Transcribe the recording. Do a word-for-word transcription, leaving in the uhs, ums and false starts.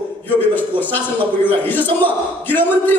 यो व्यवस्थाको शासनमा पुगेको। हिजोसम्म गृहमन्त्री।